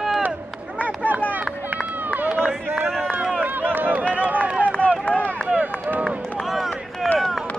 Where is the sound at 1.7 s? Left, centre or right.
Right.